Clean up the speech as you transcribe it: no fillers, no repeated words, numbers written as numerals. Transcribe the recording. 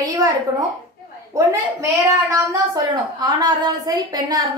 தெளிவா இருக்கணும். ஒண்ணு மேரா நாம் தான் சொல்லணும், ஆணா இருந்தாலும் சரி பெண்ணா இருந்தாலும்.